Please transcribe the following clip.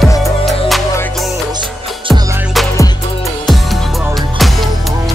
Like goons, I like goons.